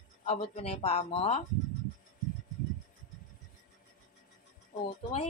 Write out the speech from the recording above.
Abot mo na yung paa mo? Oh, tumahi.